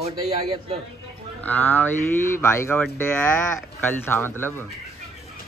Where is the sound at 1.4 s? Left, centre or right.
Centre.